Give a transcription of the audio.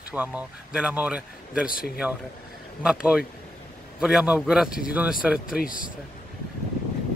Tuo amore, dell'amore del Signore. Ma poi vogliamo augurarti di non essere triste.